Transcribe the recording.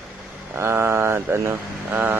At ano,